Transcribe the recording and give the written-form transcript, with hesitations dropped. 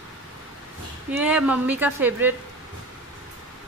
ये है मम्मी का फेवरेट।